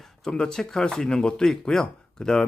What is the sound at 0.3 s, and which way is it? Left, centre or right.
Speech, centre.